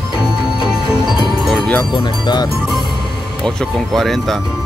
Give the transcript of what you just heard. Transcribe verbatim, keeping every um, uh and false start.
Volvió a conectar. ocho con cuarenta.